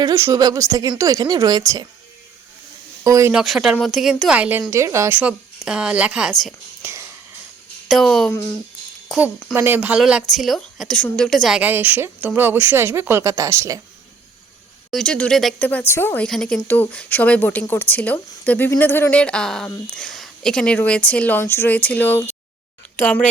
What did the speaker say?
সুব্যবস্থা কিন্তু এখানে রয়েছে। ওই নকশাটার মধ্যে কিন্তু আইল্যান্ডের সব লেখা আছে। তো খুব মানে ভালো লাগছিল এত সুন্দর একটা জায়গায় এসে। তোমরা অবশ্যই আসবে কলকাতা আসলে। ওই যে দূরে দেখতে পাচ্ছ, ওইখানে কিন্তু সবাই বোটিং করছিল। তো বিভিন্ন ধরনের এখানে রয়েছে, লঞ্চ রয়েছিল। তো আমরা।